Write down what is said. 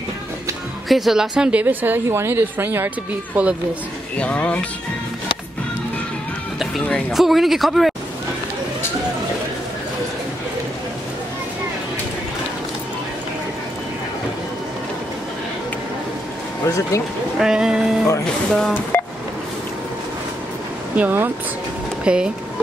Okay, so last time David said that he wanted his front yard to be full of this. Yums. Put the finger in your. Fool, we're gonna get copyright. Where's your thing? And the yumps. Pay.